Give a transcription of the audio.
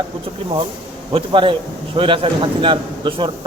কুচক্রী মহল হতে পারে স্বৈরাচারী হাসিনার দোসর।